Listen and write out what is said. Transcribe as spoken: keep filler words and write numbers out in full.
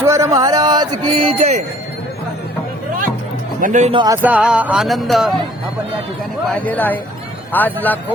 महाराज की जय. मंडळीनो, असा हा आनंद आपण या ठिकाणी पाहिलेला आहे. आज लाखो.